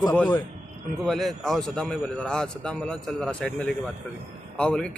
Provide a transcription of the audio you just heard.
उनको बोले आओ सद्दाम भाई, बोले जरा सद्दाम बोला चल जरा साइड में लेके बात कर आओ बोल के।